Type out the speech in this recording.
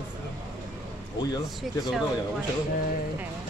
好嘢咯，即係佢覺得個人好食咯。係。